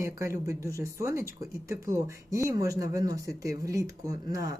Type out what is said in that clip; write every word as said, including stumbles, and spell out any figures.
Яка любить дуже сонечко і тепло. Її можна виносити влітку на